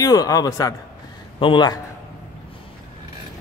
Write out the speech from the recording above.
Ó, moçada. Vamos lá.